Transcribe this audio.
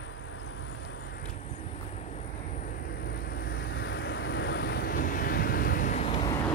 (no speech)